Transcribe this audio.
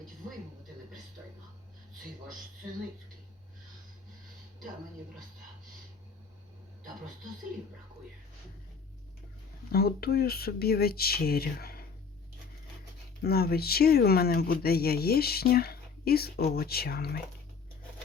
Вимовити непристойно. Цей ваш Синицький. Та мені просто. Та просто слів бракує. Готую собі вечерю. На вечерю у мене буде яєчня із овочами.